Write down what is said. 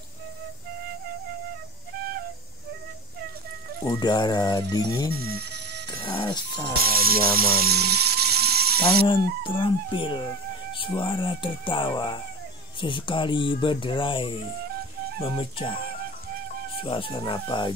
Udara dingin terasa nyaman. Tangan terampil, suara tertawa sesekali berderai memecah suasana pagi.